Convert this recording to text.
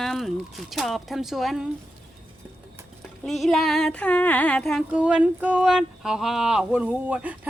มที่ชอบทำสวน ลีลาท่าทางกวนกวนฮ่าฮ่าหวนหวน